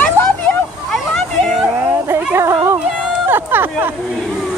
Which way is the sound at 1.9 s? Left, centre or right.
Right.